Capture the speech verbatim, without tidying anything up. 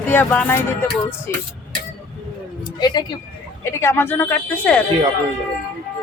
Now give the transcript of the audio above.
দিয়া বানাই দিতে বলছি। এটা কি এটা কি আমার জন্য কাটতেছেন? জি, আপনার জন্য।